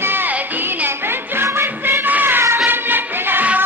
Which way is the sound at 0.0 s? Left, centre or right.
Right.